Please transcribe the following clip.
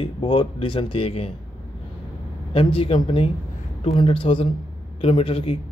बहुत डिसेंट दिए गए हैं। MG company 200,000 kilometre की।